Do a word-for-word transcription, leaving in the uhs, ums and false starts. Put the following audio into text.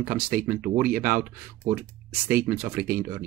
Income statement to worry about or statements of retained earnings.